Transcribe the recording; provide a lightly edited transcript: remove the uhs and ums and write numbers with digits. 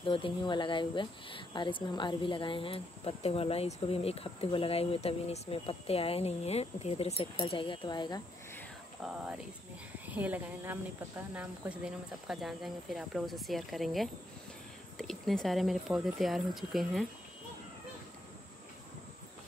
2 दिन ही हुआ लगाए हुए। और इसमें हम अरबी लगाए हैं पत्ते वाला, इसको भी हम एक हफ्ते हुआ लगाए हुए, तभी इसमें पत्ते आए नहीं हैं। धीरे धीरे सेट कर जाएगा तो आएगा। और इसमें ये लगाए, नाम नहीं पता, नाम कुछ दिनों में सबका जान जाएंगे, फिर आप लोगों से शेयर करेंगे। तो इतने सारे मेरे पौधे तैयार हो चुके हैं।